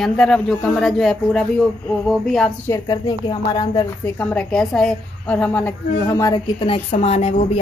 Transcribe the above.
अंदर अब जो कमरा जो है पूरा भी वो भी आपसे शेयर करते हैं कि हमारा अंदर से कमरा कैसा है और हमारा कितना एक सामान है वो भी।